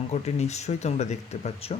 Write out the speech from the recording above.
অঙ্কটি নিশ্চয়ই তোমরা দেখতে পাচ্ছ।